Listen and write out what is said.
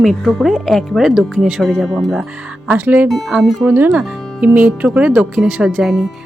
Metro করে একেবারে দক্ষিণেশ্বরে যাব আমরা। আসলে আমি কোনোদিনও না এই মেট্রো করে দক্ষিণেশ্বর যাইনি।